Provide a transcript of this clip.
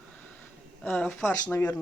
Фарш, навірно.